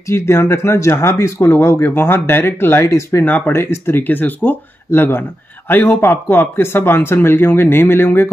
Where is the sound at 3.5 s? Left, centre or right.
Left.